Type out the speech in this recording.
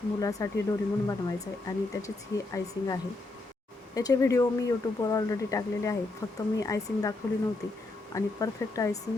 मुलासाठी डोरेमॉन बनवायचा आहे आणि त्याचीच ही आयसिंग आहे. याचे व्हिडिओ मी यूट्यूबवर ऑलरेडी टाकलेले आहेत, फक्त मी आयसिंग दाखवली नव्हती आणि परफेक्ट आयसिंग.